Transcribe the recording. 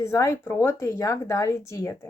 За і проти, як далі діяти.